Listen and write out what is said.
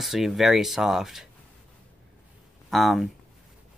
Very soft.